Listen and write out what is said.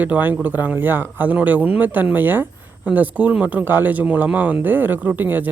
வாங்கி கொடுக்குறாங்க இல்லையா, அதனுடைய உண்மைத்தன்மையை அந்த ஸ்கூல் மற்றும் காலேஜ் மூலமாக வந்து ரெக்ரூட்டிங்.